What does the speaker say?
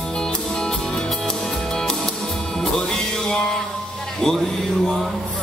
What do you want? What do you want?